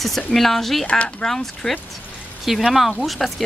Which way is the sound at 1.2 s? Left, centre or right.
Centre.